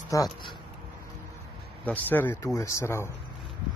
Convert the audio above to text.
Stat. Da sere tu je srao.